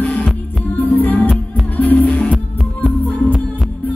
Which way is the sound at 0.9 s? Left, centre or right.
Left.